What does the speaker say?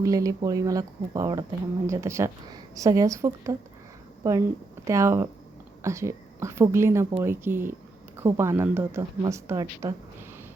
फुगलेली पोळी मला खूप आवडते. म्हणजे तशा सगळ्याच फुगतात, पण त्या अशी फुगली ना पोळी की खूप आनंद होतो, मस्त वाटतं.